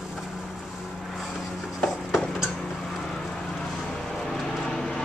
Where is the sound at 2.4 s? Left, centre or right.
Centre.